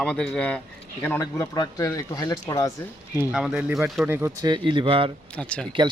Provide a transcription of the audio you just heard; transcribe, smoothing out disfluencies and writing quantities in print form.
আমাদের এখানে অনেকগুলো প্রোডাক্টের একটু হাইলাইটস করা আছে। আমাদের লিভার টনিক হচ্ছে ইলিভার, আচ্ছা।